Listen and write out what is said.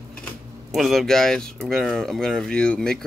What is up, guys? I'm gonna review Maker.